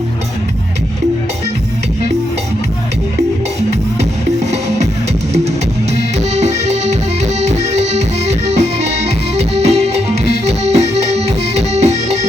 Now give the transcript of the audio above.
(no speech)